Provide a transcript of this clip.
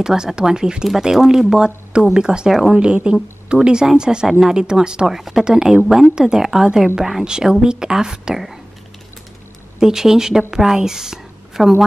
It was at 150, but I only bought two because there are only, I think, two designs ra sad na dito nga store. But when I went to their other branch a week after, they changed the price from